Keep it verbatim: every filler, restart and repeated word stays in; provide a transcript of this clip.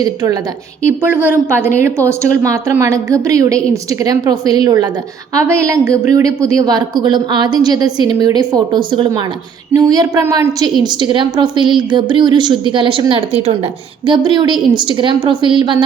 ചെയ്തിട്ടുള്ളത്. ഇപ്പോൾ വെറും പതിനേഴ് പോസ്റ്റുകൾ മാത്രമാണ് ഗബ്രിയുടെ ഇൻസ്റ്റഗ്രാം പ്രൊഫൈലിൽ ഉള്ളത്. അവയെല്ലാം ഗബ്രിയുടെ പുതിയ വർക്കുകളും ആദ്യം ചെയ്ത സിനിമയുടെ ഫോട്ടോസുകളുമാണ്. ന്യൂ ഇയർ പ്രമാണിച്ച് ഇൻസ്റ്റഗ്രാം പ്രൊഫൈലിൽ ഗബ്രി ഒരു ശുദ്ധികലശം നടത്തിയിട്ടുണ്ട്. ഗബ്രിയുടെ ഇൻസ്റ്റഗ്രാം പ്രൊഫൈലിൽ വന്ന.